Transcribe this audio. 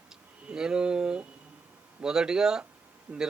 నేను మొదటిగా.